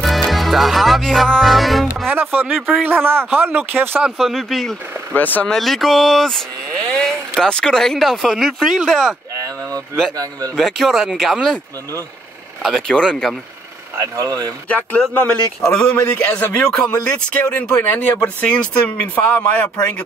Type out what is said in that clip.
Der har vi ham. Han har fået en ny bil, han har. Hold nu kæft, så har han fået en ny bil. Hvad så, Malikos? Hey. Der er sgu da en, der har fået en ny bil der. Ja, man må bytte en gang imellem. Hvad gjorde der den gamle? Men nu? Ej, hvad gjorde der den gamle? Ej, den holder derhjemme. Jeg glæder mig, Malik. Og du ved, Malik, altså vi er jo kommet lidt skævt ind på hinanden her på det seneste. Min far og mig har pranket.